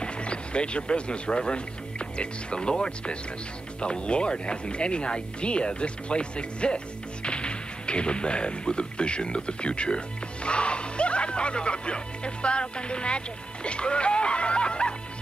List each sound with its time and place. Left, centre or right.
0.0 s speech: left